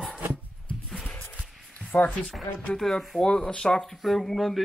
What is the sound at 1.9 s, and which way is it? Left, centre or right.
Speech, left.